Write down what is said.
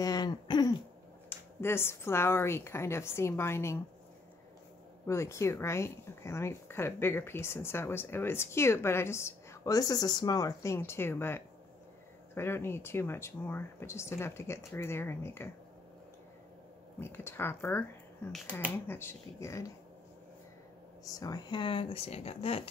Then this flowery kind of seam binding, really cute, right? Okay, let me cut a bigger piece since it was cute, but I just, well, this is a smaller thing too, but so I don't need too much more, but just enough to get through there and make a topper. Okay, that should be good. So I had, let's see, I got that.